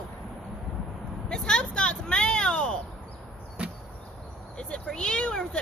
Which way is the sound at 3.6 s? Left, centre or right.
Centre.